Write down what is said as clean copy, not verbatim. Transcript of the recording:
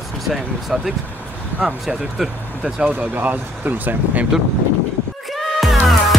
Mēs ejam viņu satikt. Mums jātiek tur. Un teica auto gāze. Tur mēs ejam. Ejam tur.